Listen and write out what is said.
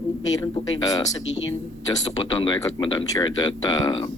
Mayroon po kayong gusto sabihin? Just to put on record, Madam Chair, that